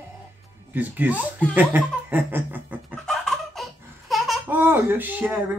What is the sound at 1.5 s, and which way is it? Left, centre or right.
Fowl, centre.